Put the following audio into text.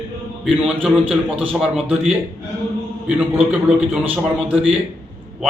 বিভিন্ন অঞ্চল অঞ্চলে পথসভার মধ্য দিয়ে, বিভিন্ন ব্লকে ব্লকে জনসভার মধ্যে দিয়ে।